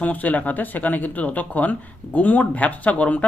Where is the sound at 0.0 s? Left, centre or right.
Left.